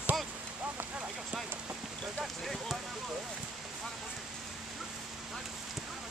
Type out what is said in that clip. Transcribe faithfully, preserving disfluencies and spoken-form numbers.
Πάμε, έλα.